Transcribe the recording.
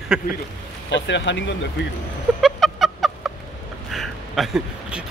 브이로그. 바셀 한인 건데 브이로그. 아니.